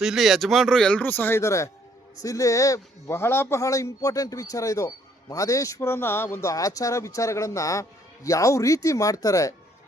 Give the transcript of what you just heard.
ಇಲ್ಲಿ ಯಜಮಾನರು ಎಲ್ಲರೂ ಸಹ ಇದ್ದಾರೆ. ಸೊ ಇಲ್ಲಿ ಬಹಳ ಬಹಳ ಇಂಪಾರ್ಟೆಂಟ್ ವಿಚಾರ ಇದು. ಮಹದೇಶ್ವರನ ಒಂದು ಆಚಾರ ವಿಚಾರಗಳನ್ನು ಯಾವ ರೀತಿ ಮಾಡ್ತಾರೆ.